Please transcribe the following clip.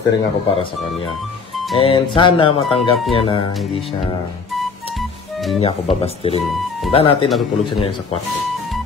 Ring ako para sa kanya. And sana matanggap niya na hindi niya ako babastirin. Punta natin, natutulog siya ngayon sa kwarto.